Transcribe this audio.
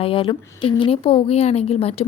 ആയാലും ഇങ്ങനെ പോവുകയാണെങ്കിൽ മറ്റു.